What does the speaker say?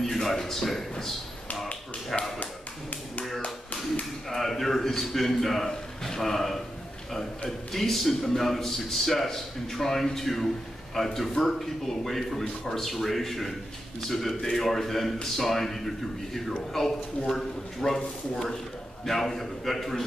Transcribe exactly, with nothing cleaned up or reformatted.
The United States uh, per capita, where uh, there has been uh, uh, a, a decent amount of success in trying to uh, divert people away from incarceration, and so that they are then assigned either through behavioral health court or drug court. Now we have a veterans